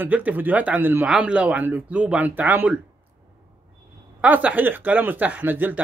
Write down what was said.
نزلت فيديوهات عن المعاملة وعن الأسلوب وعن التعامل. صحيح كلامه صح، نزلت.